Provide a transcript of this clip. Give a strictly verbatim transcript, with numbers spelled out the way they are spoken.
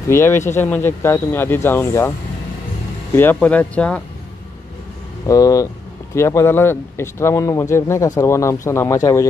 क्रियाविशेषण म्हणजे काय तुम्ही आधीच जाणून घ्या. क्रियापदाच्या क्रियापदाला एक्स्ट्रा म्हणून म्हणजे नाही का सर्वनाम नामाच्या ऐवजी.